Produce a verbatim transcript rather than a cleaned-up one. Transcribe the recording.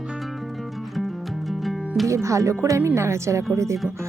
দিয়ে ভালো করে আমি নাড়াচাড়া করে দেব।